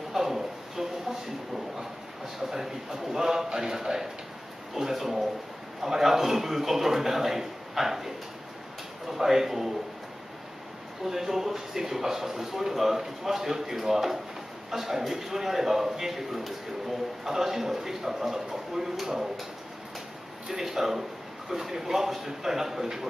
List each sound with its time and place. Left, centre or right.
0.1 s a sound: centre
2.5 s a man's voice: centre
9.1 s a man's voice: centre
11.1 s a man's voice: centre
20.4 s a man's voice: centre